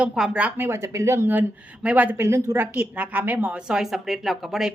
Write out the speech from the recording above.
ความรัก ไม่ว่าจะเป็นเรื่องเงิน ไม่ว่าจะเป็นเรื่องธุรกิจนะคะ แม่หมอซอยสำเร็จแล้วก็บ่ได้